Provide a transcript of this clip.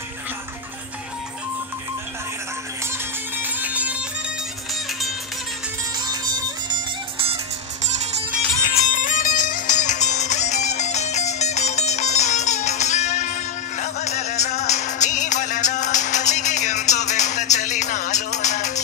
నవనలన నీ వలన కలిగే ఎంతో వింత చలి నాలోన.